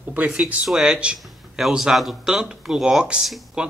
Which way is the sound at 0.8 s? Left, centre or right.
Centre.